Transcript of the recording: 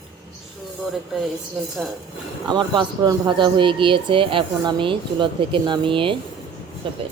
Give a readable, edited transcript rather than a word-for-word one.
সুন্দর একটা স্মেল। আমার পাঁচফোড়ন ভাজা হয়ে গিয়েছে। এখন আমি চুলা থেকে নামিয়ে।